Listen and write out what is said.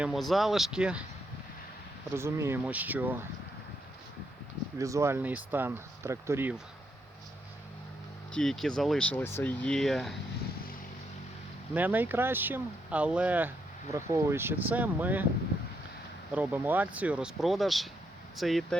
Залишки. Розуміємо, що візуальний стан тракторів, ті, які залишилися, є не найкращим, але, враховуючи це, ми робимо акцію розпродаж цієї.